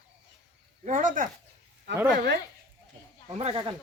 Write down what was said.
હેડો તાર. આપણે હવે હમણાં કાકા.